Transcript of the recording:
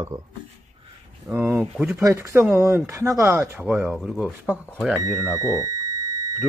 고주파의 특성은 탄화가 적어요. 그리고 스파크 거의 안 일어나고.